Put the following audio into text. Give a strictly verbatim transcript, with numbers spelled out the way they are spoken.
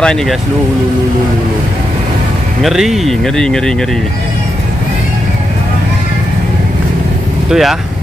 Ini guys, lu lu lu lu lu lu. Ngeri, ngeri, ngeri, ngeri. Itu ya.